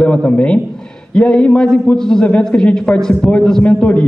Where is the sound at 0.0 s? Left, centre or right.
Centre.